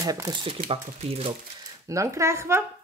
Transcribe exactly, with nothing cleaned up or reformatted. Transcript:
Heb ik een stukje bakpapier erop. En dan krijgen we